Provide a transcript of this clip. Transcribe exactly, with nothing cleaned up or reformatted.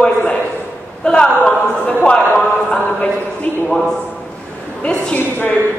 Always late. The loud ones, the quiet ones, and the blatantly sleeping ones. This tutor group.